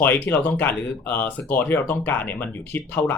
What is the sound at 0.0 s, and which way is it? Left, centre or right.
Speech, left.